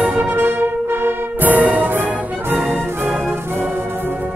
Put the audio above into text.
(no speech)